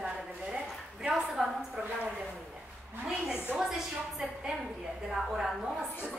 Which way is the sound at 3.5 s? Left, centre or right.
Centre.